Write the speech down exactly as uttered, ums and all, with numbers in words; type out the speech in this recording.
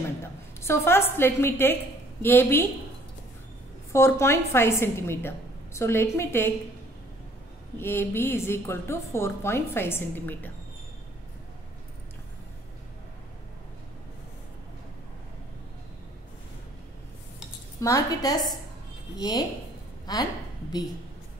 So first let me take A B four point five centimeter. So let me take A B is equal to four point five centimeter. Mark it as A and B.